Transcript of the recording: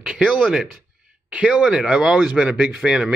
Killing it. Killing it. I've always been a big fan of